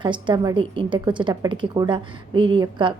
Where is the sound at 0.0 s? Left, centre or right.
Centre.